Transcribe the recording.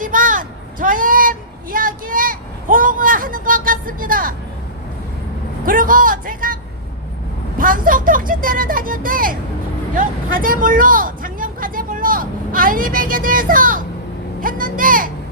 하지만 저의 이야기에 호응을 하는 것 같습니다. 그리고 제가 방송통신대를 다닐 때 과제물로, 작년 과제물로 알리백에 대해서 했는데.